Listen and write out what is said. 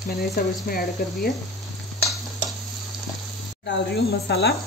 मैंने सब इसमें ऐड कर दिया। डाल रही हूँ मसाला।